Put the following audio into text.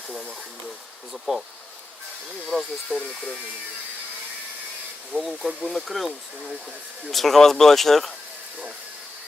Нахуй, блядь, запал. Ну и в разные стороны прыгнули, блядь. Голову как бы накрыл, но все равно ухо зацепило. Сколько вас было человек?